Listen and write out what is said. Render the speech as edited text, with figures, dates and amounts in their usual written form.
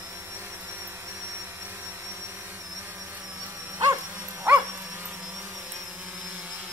(no speech)